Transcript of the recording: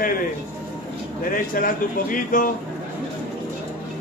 Derecha adelante un poquito.